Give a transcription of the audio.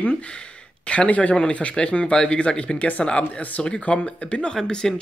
Kann ich euch aber noch nicht versprechen, weil, wie gesagt, ich bin gestern Abend erst zurückgekommen, bin noch ein bisschen